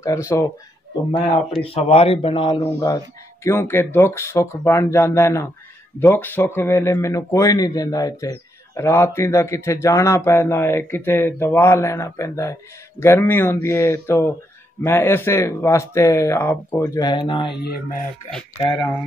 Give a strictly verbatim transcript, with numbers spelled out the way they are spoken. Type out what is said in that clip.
करसो तो मैं अपनी सवारी बना लूँगा, क्योंकि दुख सुख बन जाता है ना। दुख सुख वेले मैनू कोई नहीं देंदा। इत्थे रात दा किथे जाना पैंदा है, किथे दवा लेना पैंदा है, गर्मी होंदी है, तो मैं ऐसे वास्ते आपको जो है ना ये मैं कह रहा हूँ।